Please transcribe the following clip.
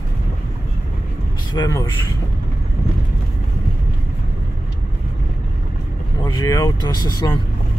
Sve može. Može i auto da se slomi.